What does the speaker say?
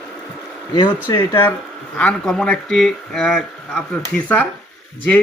এ হচ্ছে এটার আনকমন একটি আপনার ফিচার, যে।